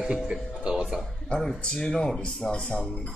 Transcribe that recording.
赤尾さん。あるうちのリスナーさん。